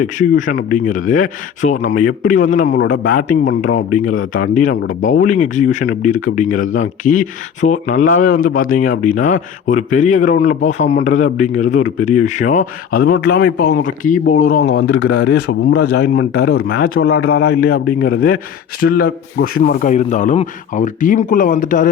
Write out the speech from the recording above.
Execution அப்படிங்கிறது. So நம்ம எப்படி வந்து நம்மளோட பேட்டிங் பண்ணுறோம் அப்படிங்கிறத தாண்டி நம்மளோட பவுலிங் எக்ஸிக்யூஷன் எப்படி இருக்குது அப்படிங்கிறது தான் கீ. ஸோ நல்லாவே வந்து பார்த்தீங்க அப்படின்னா ஒரு பெரிய கிரவுண்டில் பர்ஃபார்ம் பண்ணுறது அப்படிங்கிறது ஒரு பெரிய விஷயம். அது மட்டும் இல்லாமல் இப்போ அவங்க கீ பவுலரும் அவங்க வந்திருக்கிறாரு. ஸோ பும்ரா ஜாயின் பண்ணிட்டாரு. ஒரு மேட்ச் விளாடுறாரா இல்லையா அப்படிங்கிறது ஸ்டில் கொஸ்டின் மார்க்காக இருந்தாலும் அவர் டீமுக்குள்ளே வந்துட்டார்.